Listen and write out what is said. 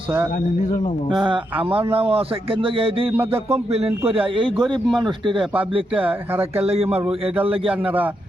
হ্যাঁ, আমার নামও আছে, কিন্তু এইটির মধ্যে কমপ্লেন করিয়া এই গরিব মানুষটিরে পাবলিকটা হেরা কে লেগে মারবো, এটার লেগে আপনারা।